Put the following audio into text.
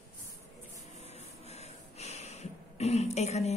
এখানে।